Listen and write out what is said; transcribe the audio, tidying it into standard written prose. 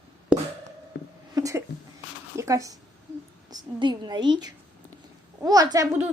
Якась дивна річ. О, це я буду.